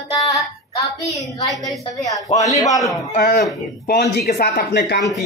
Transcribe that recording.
का काफी एंजॉय करी सबे यार। पहली बार पवन जी के साथ आपने काम किया।